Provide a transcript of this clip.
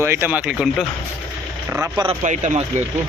Item ಹಾಕ್ಲಿಕ್ಕುಂಟು. ರಪ್ಪ ರಪ್ಪ item ಹಾಕಬೇಕು.